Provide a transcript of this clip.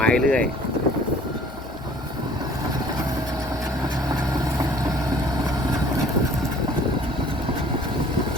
ม้เลื่อย